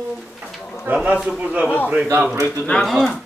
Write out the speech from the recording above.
Dar n-a supus la vot proiectul. Da, proiectul 2. Da, nu?